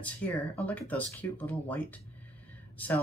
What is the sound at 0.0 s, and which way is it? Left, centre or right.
Speech, centre.